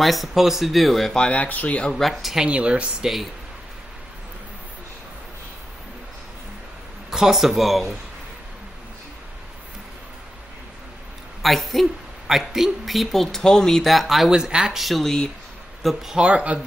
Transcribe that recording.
I supposed to do if I'm actually a rectangular state? Kosovo. I think people told me that I was actually the part of